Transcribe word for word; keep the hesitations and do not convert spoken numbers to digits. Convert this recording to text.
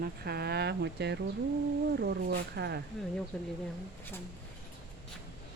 นะคะ หัวใจรัวๆรัวๆค่ะ เออยกขึ้นอีกแล้วมันสั่น